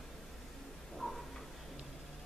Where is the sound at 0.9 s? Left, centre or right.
Centre.